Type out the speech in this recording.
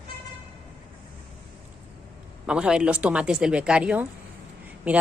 Vamos a ver los tomates del becario. Mirad.